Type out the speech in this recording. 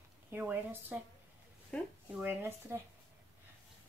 You're wearing this today? Hmm? You wearing this today?